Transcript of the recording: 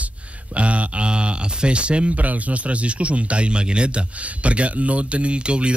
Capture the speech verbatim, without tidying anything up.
A, a, a fer sempre als nostres discos un tall maquineta, perquè no tenim que oblidar.